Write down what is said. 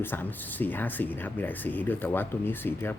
3 4 5 สีนะครับ มีหลายสีให้เลือกแต่ว่าตัวนี้สีที่รับ